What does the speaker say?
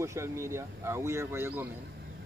Social media or wherever you go, man.